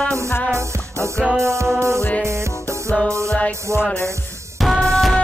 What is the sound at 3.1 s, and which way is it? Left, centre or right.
Music, right.